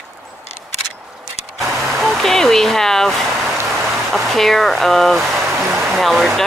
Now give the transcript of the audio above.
Okay, we have a pair of mallard